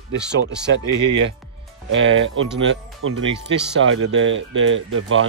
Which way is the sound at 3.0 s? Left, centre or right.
Right.